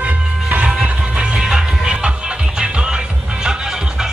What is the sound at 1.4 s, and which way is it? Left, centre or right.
Music, centre.